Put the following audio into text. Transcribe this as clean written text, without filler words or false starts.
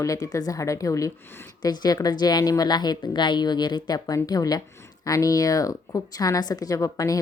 तिथं झाडं ठेवली. त्याच्याकडं जे ॲनिमल आहेत, गाई वगैरे, त्या पण ठेवल्या आणि खूप छान असं त्याच्या पप्पाने हे.